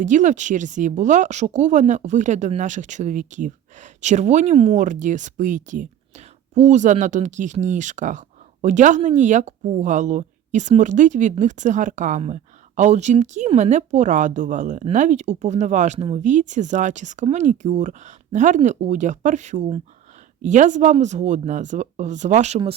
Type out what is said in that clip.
Сиділа в черзі і була шокована виглядом наших чоловіків. Червоні морді спиті, пуза на тонких ніжках, одягнені як пугало, і смердить від них цигарками. А от жінки мене порадували, навіть у повноважному віці зачіска, манікюр, гарний одяг, парфюм. Я з вами згодна, з вашими.